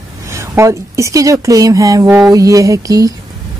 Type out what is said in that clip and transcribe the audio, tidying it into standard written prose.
और इसके जो क्लेम है वो ये है कि।